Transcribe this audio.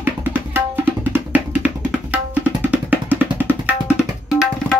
(no speech)